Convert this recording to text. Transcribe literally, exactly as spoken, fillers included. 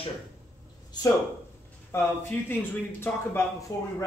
Sure. So, a few things we need to talk about before we wrap.